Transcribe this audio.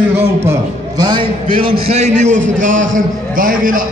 Europa. Wij willen geen nieuwe verdragen. Wij willen.